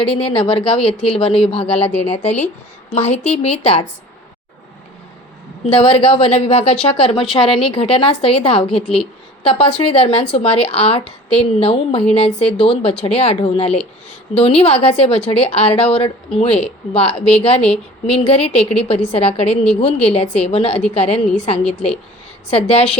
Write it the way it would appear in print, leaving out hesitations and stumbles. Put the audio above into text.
तातडीने नवरगाव येथील वनविभागाला देण्यात आली. माहिती मिळताच नवरगाव वनविभागाच्या कर्मचाऱ्यांनी घटनास्थळी धाव घेतली. तपासणी दरम्यान सुमारे 8 ते 9 महिन्यांचे दोन बछडे आढळून आले. दोन्ही वाघाचे बछडे आरडाओरडमुळे वेगाने मिनघरी टेकडी परिसराकडे निघून गेल्याचे वन अधिकाऱ्यांनी सांगितले. सध्या.